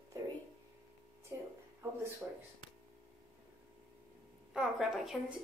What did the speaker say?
3, 2. I hope this works. Oh crap, I can't.